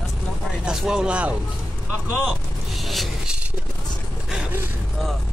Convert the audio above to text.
That's not very That's well loud. Fuck off! Shit.